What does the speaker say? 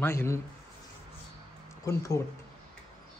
มาเห็นคนโพสต์